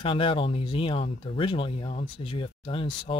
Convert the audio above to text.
Found out on these Eonon, the original Eons, is you have to uninstall